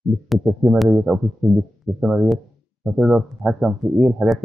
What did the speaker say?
مش في الترسيمه ديت أو مش في الترسيمه ديت، فتقدر تتحكم في إيه الحاجات.